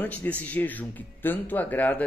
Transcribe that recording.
Diante desse jejum que tanto agrada